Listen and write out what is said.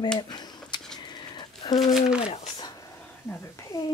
It. What else? Another page.